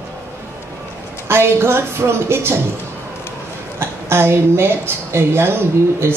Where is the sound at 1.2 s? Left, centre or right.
Right.